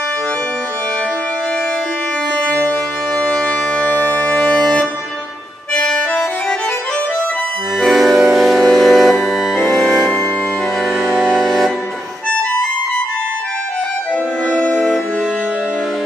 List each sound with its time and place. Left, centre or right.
3.2 s music: centre
3.7 s music: left
4.6 s music: centre
5.8 s accordion: centre
7.8 s music: centre
14.5 s music: centre